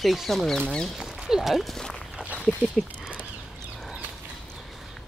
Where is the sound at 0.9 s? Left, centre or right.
Centre.